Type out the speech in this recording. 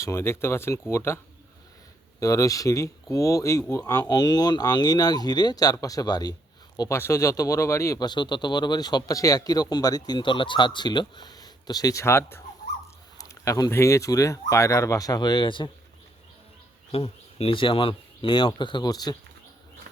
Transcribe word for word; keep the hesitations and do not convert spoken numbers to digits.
সময় দেখতে পাচ্ছেন কুয়োটা। এবার ওই সিঁড়ি, কুয়ো, এই অঙ্গন আঙিনা ঘিরে চারপাশে বাড়ি। ওপাশেও যত বড় বাড়ি, এপাশেও তত বড় বাড়ি, সব পাশে একই রকম বাড়ি। তিনতলা ছাদ ছিল, তো সেই ছাদ এখন ভেঙে চুরে পায়রার বাসা হয়ে গেছে। হুম, নিচে আমার মেয়ে অপেক্ষা করছে।